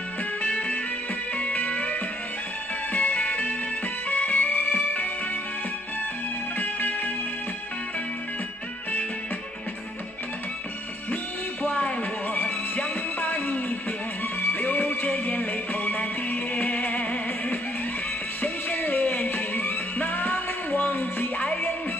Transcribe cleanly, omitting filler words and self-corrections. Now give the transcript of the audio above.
你怪我想把你骗，流着眼泪口难辩。深深恋情哪能忘记爱人？